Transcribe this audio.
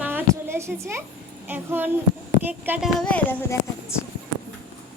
মামা চলে এসেছে, এখন কেক কাটা হবে। দেখো দেখাচ্ছি।